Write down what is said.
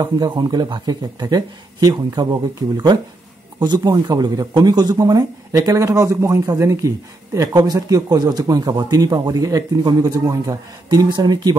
সংখ্যা হৰণ কৰিলে ভাগশেষ 1 থাকে, সেই সংখ্যাবোৰকে কি বুলি কয়? অযুগ্ম সংখ্যা বুলি কয়। ক্ৰমিক অযুগ্ম মানে একেলগে থকা অযুগ্ম সংখ্যা, যেনে কি 1ৰ পিছত কি অযুগ্ম সংখ্যা পাওঁ? 3 পাওঁ, গতিকে 1 3 ক্ৰমিক অযুগ্ম সংখ্যা। 3 পিছত আমি কি পাওঁ?